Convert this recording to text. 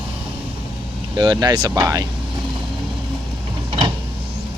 เดินได้สบาย